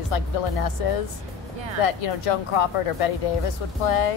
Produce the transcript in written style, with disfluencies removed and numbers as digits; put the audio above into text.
Like villainesses that, you know, Joan Crawford or Bette Davis would play.